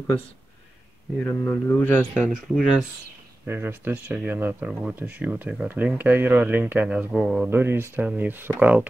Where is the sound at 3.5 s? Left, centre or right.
Right.